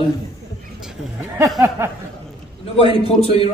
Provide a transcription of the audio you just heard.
You not got any quotes on your